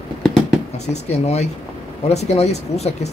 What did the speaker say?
Así es que no hay, ahora sí que no hay excusa que